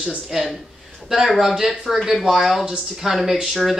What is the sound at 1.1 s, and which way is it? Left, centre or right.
Speech, centre.